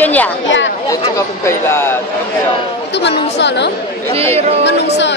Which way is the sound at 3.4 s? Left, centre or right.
Left.